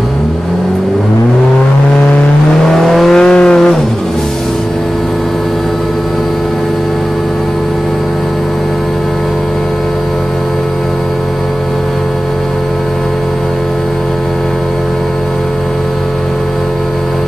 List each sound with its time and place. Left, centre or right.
2.7 s vehicle: centre
3.2 s vehicle: left